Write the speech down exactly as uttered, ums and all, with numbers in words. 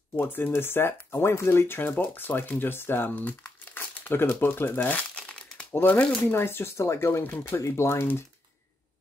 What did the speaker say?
What's in this set. I'm waiting for the Elite Trainer box so I can just um, look at the booklet there. Although maybe it'd be nice just to like go in completely blind.